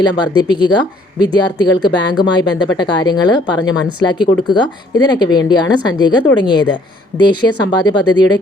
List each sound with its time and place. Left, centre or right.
0.0 s speech: centre